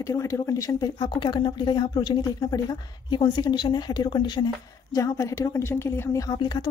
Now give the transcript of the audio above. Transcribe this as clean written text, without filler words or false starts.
Hetero condition पे आपको क्या करना पड़ेगा, यहाँ प्रोजेनी देखना पड़ेगा ये कौन सी कंडीशन है, हेटेरो कंडीशन है। जहाँ पर हेटेरो कंडीशन के लिए हमने हाफ लिखा था।